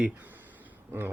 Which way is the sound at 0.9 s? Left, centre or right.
Right.